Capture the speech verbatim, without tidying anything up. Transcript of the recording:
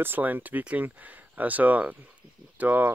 Wurzel entwickeln. Also da